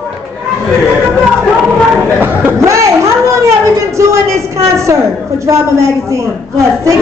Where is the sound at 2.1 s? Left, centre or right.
Right.